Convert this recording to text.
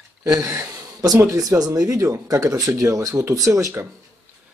Посмотрите связанное видео, как это все делалось. Вот тут ссылочка.